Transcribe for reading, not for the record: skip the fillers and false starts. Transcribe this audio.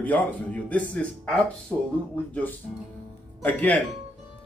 To be honest with you, this is absolutely just, again,